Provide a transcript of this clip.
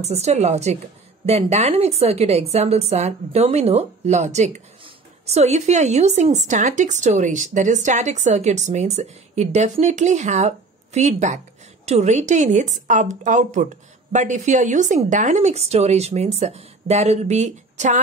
Transistor logic. Then dynamic circuit examples are domino logic. So if you are using static storage, that is static circuits, means it definitely have feedback to retain its output. But if you are using dynamic storage means there will be charge.